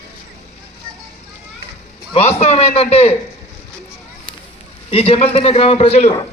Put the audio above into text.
వాస్తవం ఏంటంటే ఈ జమ్మలదిన్నె గ్రామ ప్రజలు.